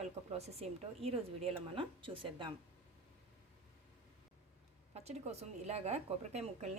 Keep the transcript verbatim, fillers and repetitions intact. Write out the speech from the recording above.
Process ఏమిటో ఈరోజు వీడియోలో మనం చూసేద్దాం. పచ్చడి కోసం ఇలాగా కొబ్బరికాయ ముక్కల్ని.